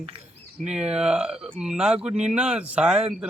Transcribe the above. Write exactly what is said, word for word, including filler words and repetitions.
ని- నాకు నిన్న సాయంత్రం.